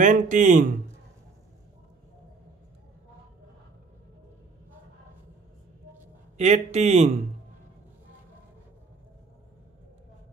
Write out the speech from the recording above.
17, 18.